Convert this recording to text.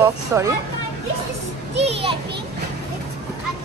Box, sorry. This is tea, I think.